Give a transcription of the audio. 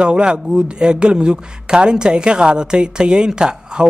Howlaha Guud ee Galmudug kaalinta ay ka qaadatay tayeynta.